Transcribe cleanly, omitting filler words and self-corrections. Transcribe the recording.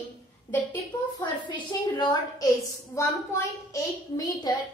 The tip of her fishing rod is 1.8 meter.